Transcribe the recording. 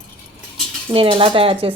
నేను ఎలా తయారు చేశాను.